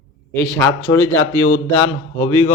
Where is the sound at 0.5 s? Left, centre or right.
Centre.